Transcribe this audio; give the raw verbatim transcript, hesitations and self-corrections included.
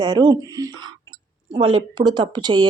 వాళ్ళు ఎప్పుడు తప్పు చేయరు.